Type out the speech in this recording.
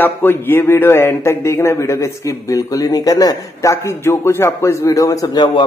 आपको ये video and तक देखना है, वीडियो को स्किप बिल्कुल ही नहीं करना है, ताकि जो कुछ आपको इस वीडियो में समझा वो।